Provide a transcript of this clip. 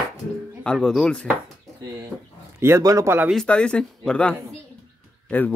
Algo dulce. Sí. Y es bueno para la vista, dicen, ¿verdad? Sí. Es